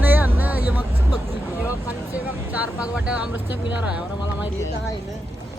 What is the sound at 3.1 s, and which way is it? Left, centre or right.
Speech, centre.